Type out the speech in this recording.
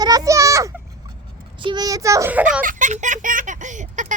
Teraz ja! Ci myję całą.